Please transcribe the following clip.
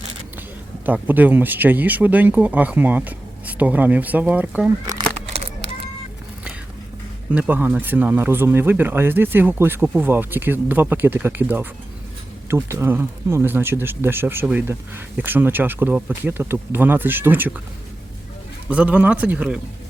Так, подивимось чаї швиденько. Ахмат, 100 грамів заварка. Непогана ціна на розумний вибір, а я, здається, його колись купував, тільки два пакетика кидав. Тут, ну, не знаю, чи дешевше вийде. Якщо на чашку два пакета, то 12 штучок. За 12 гривень.